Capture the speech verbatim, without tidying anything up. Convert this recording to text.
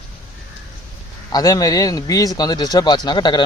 அதேமாரி இந்த பீஸுக்கு வந்து டிஸ்டர்ப் ஆச்சுனாக்கா டக்கு.